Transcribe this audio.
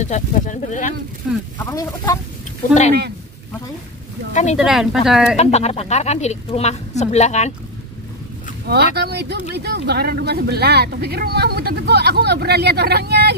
Bahasa bener kan? Apa sih utren? Utren. Maksudnya? Kan itu Utren, kan bakar-bakar kan di rumah sebelah kan. Oh, kamu itu bakaran rumah sebelah. Tapi pikir rumahmu, tapi kok aku nggak pernah lihat orangnya.